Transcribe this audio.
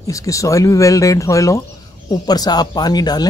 इसकी सॉइल भी well drained soil हो, ऊपर से आप पानी डालें।